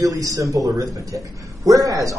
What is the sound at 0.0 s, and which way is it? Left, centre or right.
A man's voice, right.